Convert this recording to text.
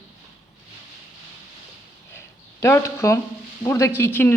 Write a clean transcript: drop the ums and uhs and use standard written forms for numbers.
4 kum. Buradaki 2'nin